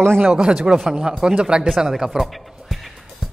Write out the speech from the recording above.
குழந்தைங்களை உட்கார வச்சு கூட பண்ணலாம், கொஞ்சம் ப்ராக்டிஸ் ஆனதுக்கப்புறம்.